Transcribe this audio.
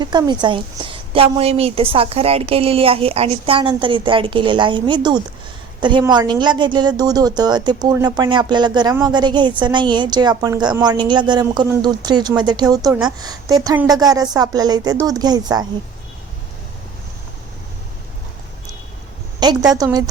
कमीच आहे, त्यामुळे मी इथे साखर ॲड केलेली आहे आणि त्यानंतर इथे ॲड केलेलं आहे मी दूध. तर हे मॉर्निंगला घेतलेलं दूध होतं, ते पूर्णपणे आपल्याला गरम वगैरे घ्यायचं नाही आहे. जे आपण मॉर्निंगला गरम करून दूध फ्रीजमध्ये ठेवतो ना, ते थंडगार असं आपल्याला इथे दूध घ्यायचं आहे. एकदा तुम्ही